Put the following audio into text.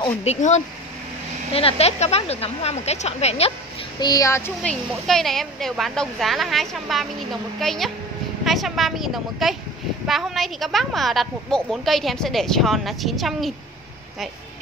Ổn định hơn. Nên là Tết các bác được ngắm hoa một cách trọn vẹn nhất. Thì trung bình mỗi cây này em đều bán đồng giá là 230.000 đồng một cây nhé. 230.000 đồng một cây. Và hôm nay thì các bác mà đặt một bộ 4 cây thì em sẽ để tròn là 900.000. Đấy.